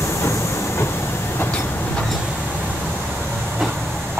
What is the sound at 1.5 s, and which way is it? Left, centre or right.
Train, left.